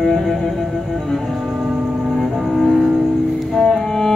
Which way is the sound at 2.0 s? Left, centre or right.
Centre.